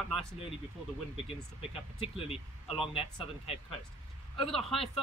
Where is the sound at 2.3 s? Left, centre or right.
Centre.